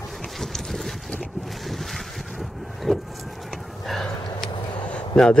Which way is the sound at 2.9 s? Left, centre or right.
Centre.